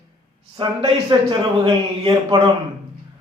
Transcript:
சண்டை சச்சரவுகள் ஏற்படும்.